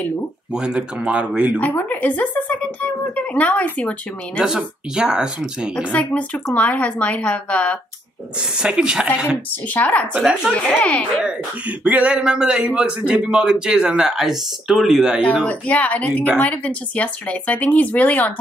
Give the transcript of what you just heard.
Mohinder Kumar Velu. I wonder, is this the second time we're giving? Now I see what you mean. That's what I'm saying. Looks like Mr. Kumar might have second shout out. But that's okay. Yeah. Because I remember that he works in JP Morgan Chase, and I told you that, you know. Yeah, and I think it might have been just yesterday. So I think he's really on